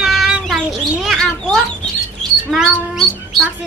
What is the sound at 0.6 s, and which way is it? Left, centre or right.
Speech, centre.